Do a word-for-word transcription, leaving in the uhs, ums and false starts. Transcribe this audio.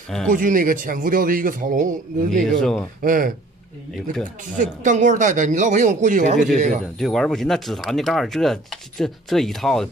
过去那个潜伏雕的一个草龙，那个，嗯，这这干官带的，你老百姓过去玩不起这个，对对对，玩不起。那紫檀的盖儿，这这这一套。